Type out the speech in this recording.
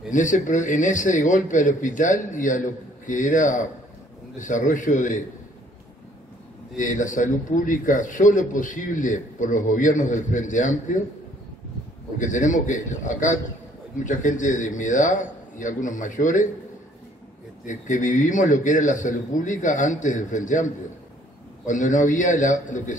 En ese golpe al hospital y a lo que era un desarrollo de la salud pública solo posible por los gobiernos del Frente Amplio, porque tenemos que, acá hay mucha gente de mi edad y algunos mayores, que vivimos lo que era la salud pública antes del Frente Amplio, cuando no había lo que